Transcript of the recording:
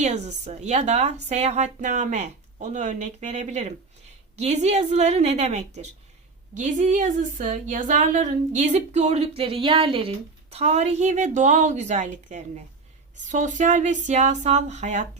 Yazısı ya da seyahatname, onu örnek verebilirim. Gezi yazıları ne demektir? Gezi yazısı yazarların gezip gördükleri yerlerin tarihi ve doğal güzelliklerini, sosyal ve siyasal hayat.